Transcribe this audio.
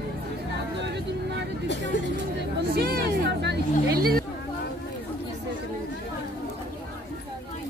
Abla öyle durumlarda dükkan bulunca bana bir göster, ben 50.